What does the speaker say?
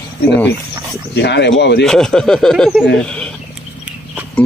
นี่สิหาได้บ่บัดนี้ เออ